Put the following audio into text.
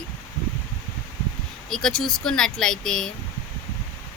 ఇక చూసుకున్నట్లయితే.